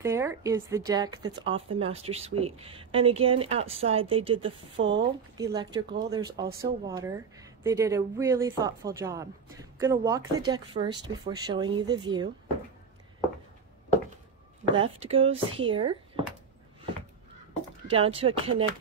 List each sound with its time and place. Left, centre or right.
0.0 s a woman's voice: centre; by 4.9 s right
5.4 s speech: centre
14.8 s a woman's voice: right
17.8 s a woman's voice: centre